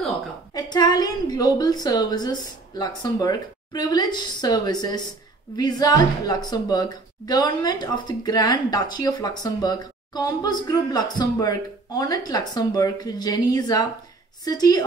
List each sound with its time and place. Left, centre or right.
0.6 s a woman's voice: centre